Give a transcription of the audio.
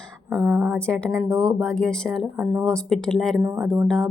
ആ ചേട്ടൻ എന്തോ ഭാഗ്യവശാൽ അന്ന് ഹോസ്പിറ്റലിലായിരുന്നു. അതുകൊണ്ട് ആ.